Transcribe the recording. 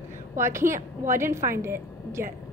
Well, I didn't find it yet.